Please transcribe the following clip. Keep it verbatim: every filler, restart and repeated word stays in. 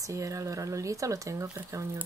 Allora, Lolita lo tengo perché è un new.